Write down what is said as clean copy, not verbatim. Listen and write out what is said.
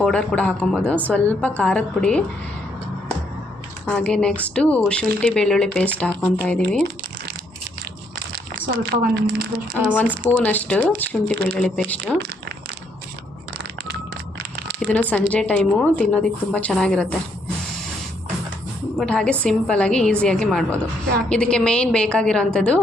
Powder ಕೂಡ ಹಾಕೊಬೋದು. ಸ್ವಲ್ಪ ಖಾರದ ಪುಡಿ, ಹಾಗೆ ನೆಕ್ಸ್ಟು ಶುಂಠಿ ಬೆಳ್ಳುಳ್ಳಿ ಪೇಸ್ಟ್ ಹಾಕ್ಕೊತಾ ಇದ್ದೀವಿ. ಸ್ವಲ್ಪ ಒಂದು ಒಂದು ಸ್ಪೂನಷ್ಟು ಶುಂಠಿ ಬೆಳ್ಳುಳ್ಳಿ ಪೇಸ್ಟು. ಇದನ್ನು ಸಂಜೆ ಟೈಮು ತಿನ್ನೋದಕ್ಕೆ ತುಂಬ ಚೆನ್ನಾಗಿರುತ್ತೆ. ಬಟ್ ಹಾಗೆ ಸಿಂಪಲಾಗಿ ಈಸಿಯಾಗಿ ಮಾಡ್ಬೋದು. ಇದಕ್ಕೆ ಮೇಯ್ನ್ ಬೇಕಾಗಿರೋವಂಥದ್ದು.